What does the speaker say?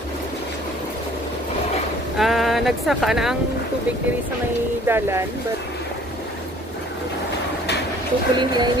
Nagsaka na ang tubig diri sa may dalan, but hopefully hindi.